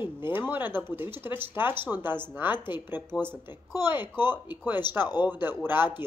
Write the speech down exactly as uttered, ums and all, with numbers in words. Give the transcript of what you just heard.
Ne mora da bude. Vi ćete već tačno da znate i prepoznate ko je ko i ko je šta ovde uradio.